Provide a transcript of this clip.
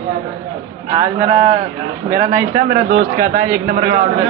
आज मेरा नहीं था, मेरा दोस्त का था, एक नंबर ग्राउंड में।